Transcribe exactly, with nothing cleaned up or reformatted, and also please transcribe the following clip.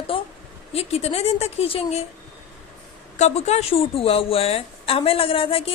तो ये कितने दिन तक खींचेंगे? कब का शूट हुआ हुआ है, हमें लग रहा था कि।